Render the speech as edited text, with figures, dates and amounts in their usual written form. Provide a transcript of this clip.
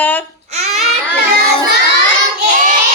8 દશક.